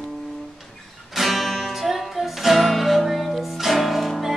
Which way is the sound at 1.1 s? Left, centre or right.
Centre.